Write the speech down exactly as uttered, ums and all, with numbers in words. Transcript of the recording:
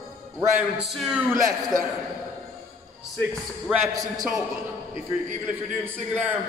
Round two, left arm. Six reps in total. If you're even if you're doing single arm.